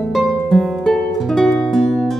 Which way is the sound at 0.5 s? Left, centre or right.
Centre.